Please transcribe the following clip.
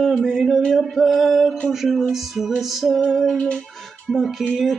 Mais ne viens pas quand je serai seul, moi qui ai